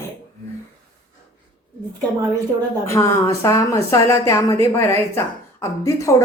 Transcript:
जितका मावेल तेवढा दाबून. हां, असा मसाला त्यामध्ये भरायचा, अगदी थोडं.